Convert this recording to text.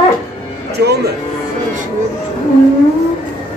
Uchovi?